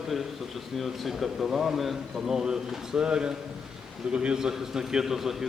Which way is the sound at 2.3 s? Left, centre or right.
Centre.